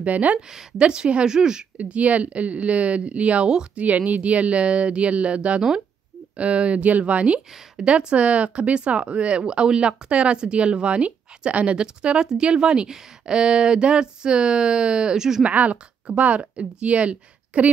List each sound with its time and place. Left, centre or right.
0.0 s speech: right
0.5 s speech: centre
1.8 s speech: right
7.3 s speech: centre
15.4 s speech: right